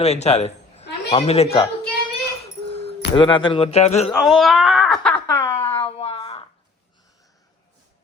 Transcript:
పెంచాలి మమ్మీ లెక్క. ఇదిగో నా అతను కొట్టాడు.